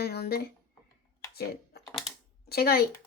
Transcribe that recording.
건데 이제 제가.